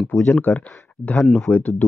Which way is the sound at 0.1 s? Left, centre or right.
Left.